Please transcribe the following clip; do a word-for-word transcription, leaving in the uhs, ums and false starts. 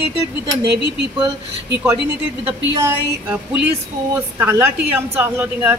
With the Navy people, he coordinated with the P I, uh, police force, Talati आमचो आहलो थिंगा.